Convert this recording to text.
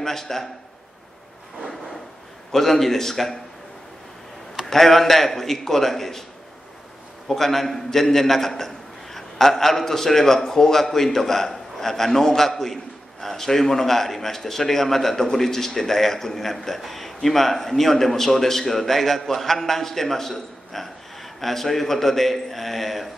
ました。ご存知ですか？台湾大学1校だけです。他全然なかった。あるとすれば工学院とか農学院、そういうものがありまして、それがまた独立して大学になった。今日本でもそうですけど、大学は氾濫してます。そういうことで、